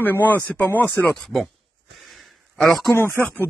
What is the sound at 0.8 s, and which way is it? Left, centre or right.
Speech, left.